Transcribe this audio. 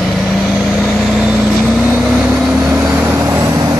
(no speech)